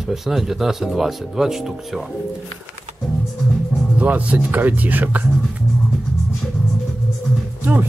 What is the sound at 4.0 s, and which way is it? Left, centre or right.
Speech, right.